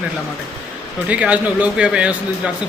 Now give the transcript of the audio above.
એટલા માટે. તો ઠીક છે, આજનો વ્લોગ બી આપણે અહીંયા સુધી જ રાખશું.